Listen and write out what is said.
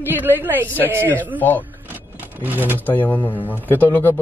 You look like him. Sexy as fuck. Y ya me está llamando mi mamá. ¿Qué tal, Luca?